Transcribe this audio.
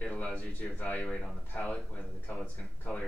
It allows you to evaluate on the palette whether the color